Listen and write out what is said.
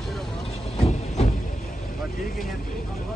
ठीक है।